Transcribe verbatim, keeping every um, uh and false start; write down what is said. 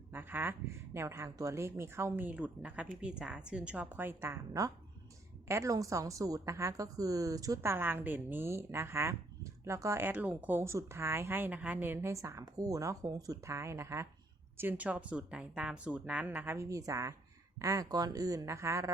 นะคะ แนวทางตัวเลขมีเข้ามีหลุดนะคะ พี่ๆจ๋าชื่นชอบค่อยตามเนาะ แอดลง สอง สูตรนะคะก็คือชุดตารางเด่นนี้นะคะ แล้วก็แอดลงโค้งสุดท้ายให้นะคะ เน้นให้ สาม คู่เนาะโค้งสุดท้ายนะคะ ชื่นชอบสูตรไหนตามสูตรนั้นนะคะ พี่ๆจ๋าอ่าก่อนอื่นนะคะ